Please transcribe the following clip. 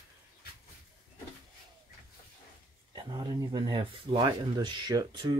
And I don't even have light in this shirt too.